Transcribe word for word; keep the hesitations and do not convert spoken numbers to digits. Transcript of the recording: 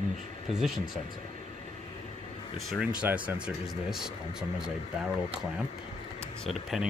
Position sensor. The syringe size sensor is this, also known as a barrel clamp. So depending